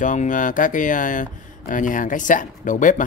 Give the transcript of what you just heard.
Trong các cái nhà hàng khách sạn, đầu bếp mà.